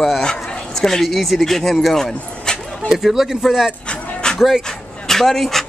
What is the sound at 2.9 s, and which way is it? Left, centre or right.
Speech, centre.